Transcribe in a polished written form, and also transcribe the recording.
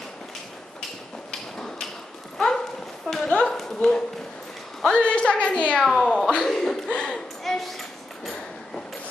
Und? Von durch? Wo? Und die Stange.